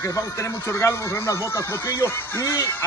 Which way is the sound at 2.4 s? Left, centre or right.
Left.